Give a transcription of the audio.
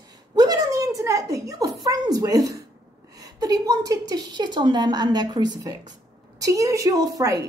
Women on the internet that you were friends with, that he wanted to shit on them and their crucifix. To use your phrase,